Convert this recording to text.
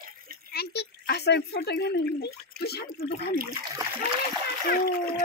असं एक फोटो घे ना इकडे. तू शांत, तू खाली बस. हो.